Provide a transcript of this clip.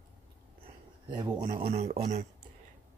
Level on a.